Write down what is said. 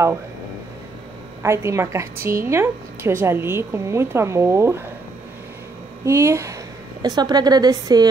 Aí tem uma cartinha que eu já li com muito amor. E é só pra agradecer.